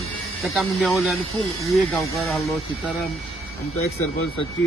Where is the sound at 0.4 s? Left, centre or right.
Centre.